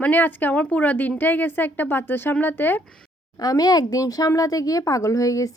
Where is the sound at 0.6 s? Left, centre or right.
Left.